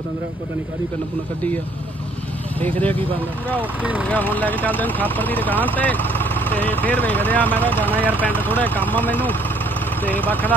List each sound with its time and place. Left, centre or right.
2.6 s speech: centre
3.8 s speech: centre
4.1 s speech: centre
7.8 s speech: centre
8.2 s speech: centre